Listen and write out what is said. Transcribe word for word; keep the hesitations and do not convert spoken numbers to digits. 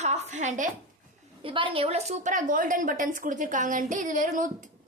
Half hand. இது பாருங்க, எவ்வளோ சூப்பராக கோல்டன் பட்டன்ஸ் கொடுத்துருக்காங்கன்ட்டு. இது வெறும் நூற்றி.